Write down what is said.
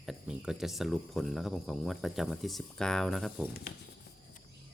แอดมินก็จะสรุปผลนะครับผมของงวดประจำวันที่ 19 นะครับผม